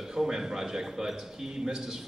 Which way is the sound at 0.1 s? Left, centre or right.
Centre.